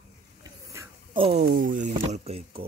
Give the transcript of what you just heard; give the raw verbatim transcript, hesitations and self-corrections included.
어우, 여기 먹을 거 있고.